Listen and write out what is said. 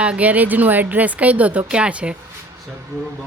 આ ગેરેજનું એડ્રેસ કહી દો તો ક્યાં છે? સદગુરુ.